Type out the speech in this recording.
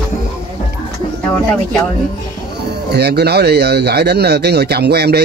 Đâu sao bị trời. Thì em cứ nói đi, gửi đến cái người chồng của em đi.